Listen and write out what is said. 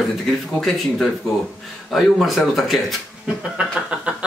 Que ele ficou quietinho, então ele ficou. Aí o Marcelo tá quieto.